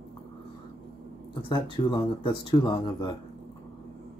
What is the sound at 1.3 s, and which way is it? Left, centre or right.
Speech, centre.